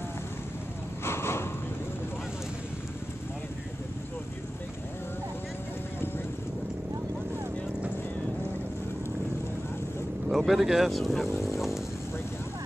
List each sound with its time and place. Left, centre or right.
1.0 s a sound: left
10.2 s speech: centre
11.4 s vehicle: centre